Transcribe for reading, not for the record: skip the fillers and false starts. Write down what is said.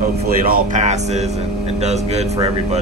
Hopefully it all passes and does good for everybody.